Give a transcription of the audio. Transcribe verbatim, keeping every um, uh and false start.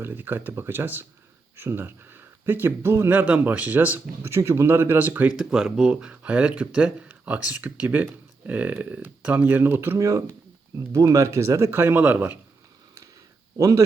Böyle dikkatli bakacağız. Şunlar. Peki bu nereden başlayacağız? Çünkü bunlarda birazcık kayıklık var. Bu hayalet küpte aksis küp gibi e, tam yerine oturmuyor. Bu merkezlerde kaymalar var. Onu da